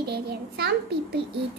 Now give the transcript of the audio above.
Vegetarian. Some people eat.